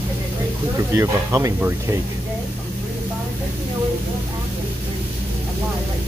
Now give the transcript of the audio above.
A quick review of a hummingbird cake.